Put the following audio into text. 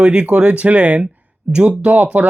তৈরি করেছিলেন যুদ্ধ অপরাধ।